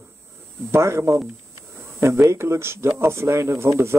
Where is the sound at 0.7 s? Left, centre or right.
Right.